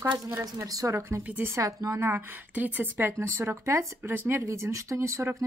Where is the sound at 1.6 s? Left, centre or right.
Right.